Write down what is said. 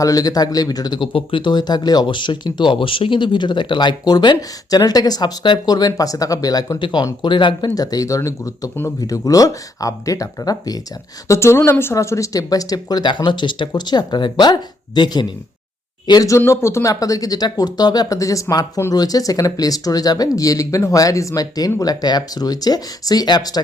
ভালো লেগে থাকলে, ভিডিওটা থেকে উপকৃত হয়ে থাকলে অবশ্যই কিন্তু ভিডিওটাতে একটা লাইক করবেন, চ্যানেলটাকে সাবস্ক্রাইব করবেন, পাশে থাকা বেল আইকনটিকে অন করে রাখবেন, যাতে এই ধরনের গুরুত্বপূর্ণ ভিডিওগুলোর আপডেট আপনারা পেয়ে যান। তো চলুন, আমি সরাসরি step by step করে দেখানোর চেষ্টা করছি, আপনারা একবার দেখে নিন। এর জন্য প্রথমে আপনাদেরকে যেটা করতে হবে, আপনাদের যে স্মার্টফোন রয়েছে সেখানে প্লে স্টোরে যাবেন, গিয়ে লিখবেন where is my train বলে একটা অ্যাপস রয়েছে, সেই অ্যাপসটা।